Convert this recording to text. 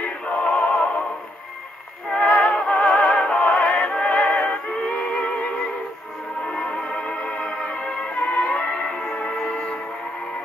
Love, tell her I love you.